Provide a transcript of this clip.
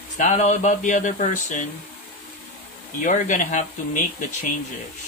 It's not all about the other person. You're gonna have to make the changes.